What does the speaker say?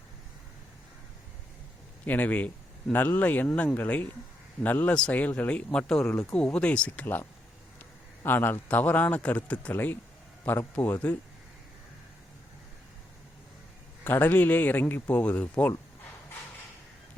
எனவே நல்ல எண்ணங்களை, நல்ல செயல்களை மற்றவர்களுக்கு உபதேசிக்கலாம். ஆனால் தவறான கருத்துக்களை பரப்புவது கடலிலே இறங்கி போவது போல்.